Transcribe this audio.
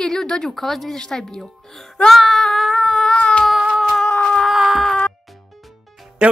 Ljudi dođu kao vas da vide šta je bilo. Evo.